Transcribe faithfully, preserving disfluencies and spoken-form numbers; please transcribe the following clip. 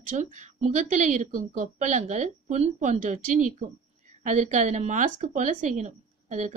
மற்றும் முகத்தில் இருக்கும் கொப்பளங்கள், புண் போன்றவற்றை நீக்கும். அதற்கு அதனை மாஸ்க் போல செய்யணும். அதற்கு.